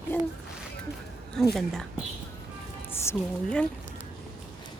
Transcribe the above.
Yan. Ang ganda. So, yan.